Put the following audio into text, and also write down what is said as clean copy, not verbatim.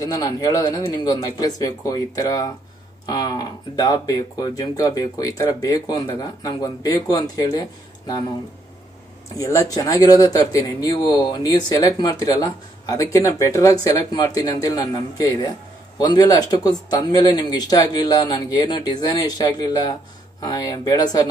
ನಾನು ಹೇಳೋದೇನಂದ್ರೆ, ನಿಮ್ಗೆ ಒಂದು ನೆಕ್ಲೆಸ್ ಬೇಕು, ಈ ಥರ ಡಾಬ್ ಬೇಕು, ಜುಮ್ಕಾ ಬೇಕು, ಈ ಥರ ಬೇಕು ಅಂದಾಗ ನಮ್ಗೊಂದು ಬೇಕು ಅಂತ ಹೇಳಿ ನಾನು ಎಲ್ಲ ಚೆನ್ನಾಗಿರೋದೇ ತರ್ತೀನಿ. ನೀವು ಸೆಲೆಕ್ಟ್ ಮಾಡ್ತೀರಲ್ಲ, ಅದಕ್ಕಿಂತ ಬೆಟರಾಗಿ ಸೆಲೆಕ್ಟ್ ಮಾಡ್ತೀನಿ ಅಂತೇಳಿ ನನ್ನ ನಂಬಿಕೆ ಇದೆ. ಒಂದು ವೇಳೆ ಅಷ್ಟಕ್ಕೂ ತಂದಮೇಲೆ ನಿಮ್ಗೆ ಇಷ್ಟ ಆಗಲಿಲ್ಲ, ನನಗೇನು ಡಿಸೈನೇ ಇಷ್ಟ ಆಗಲಿಲ್ಲ, ಬೇಡ ಸರ್.